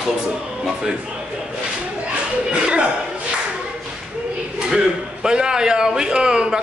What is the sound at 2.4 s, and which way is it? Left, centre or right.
Speech, centre.